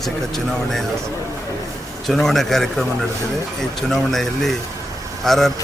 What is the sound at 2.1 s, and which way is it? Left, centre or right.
Speech, centre.